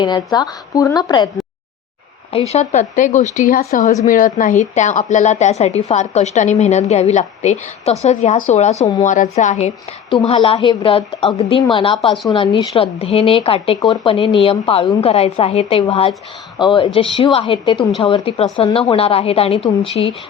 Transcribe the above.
देण्याचा पूर्ण प्रयत्न. आयुष्यात प्रत्येक गोष्टी ह्या सहज मिळत नाहीत, त्या आपल्याला त्यासाठी फार कष्ट आणि मेहनत घ्यावी लागते. तसंच ह्या 16 सोमवाराचं आहे. तुम्हाला हे व्रत अगदी मनापासून आणि श्रद्धेने काटेकोरपणे नियम पाळून करायचं आहे, तेव्हाच जे शिव आहेत ते तुमच्यावरती प्रसन्न होणार आहेत आणि तुमची.